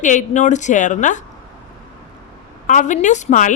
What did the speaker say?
ഗേറ്റിനോട് ചേർന്ന് അവന്യൂസ് മാളിൽ.